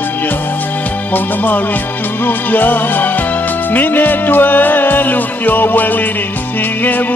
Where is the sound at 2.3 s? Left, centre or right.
Left.